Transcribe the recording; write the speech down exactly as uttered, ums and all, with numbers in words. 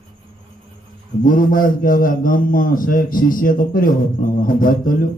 ગુરુ મહારાજ કે હવે આ ગામમાં શેખ શિષ્ય તો કર્યો હોય, પણ હવે સંભાળ તો લ્યો.